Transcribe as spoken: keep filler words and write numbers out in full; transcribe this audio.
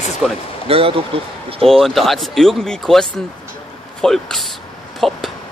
Das gar nicht. Ja, ja, doch, doch. Und da hat es irgendwie geheißen Volkspop.